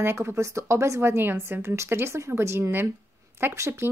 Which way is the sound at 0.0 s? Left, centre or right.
Right.